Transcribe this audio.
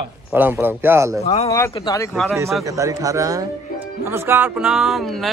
प्रणाम प्रणाम, क्या हाल है? हाँ, केतारी खा रहे हैं। केतारी खा रहे हैं। नमस्कार, प्रणाम।